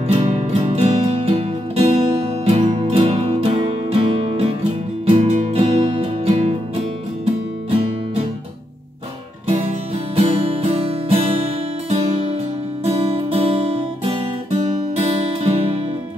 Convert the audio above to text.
(no speech)